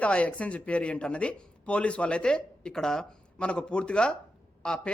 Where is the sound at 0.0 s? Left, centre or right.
Left; by 3.1 s centre.